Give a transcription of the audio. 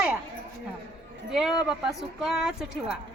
हा. देव बाप्पा सुखाच ठेवा.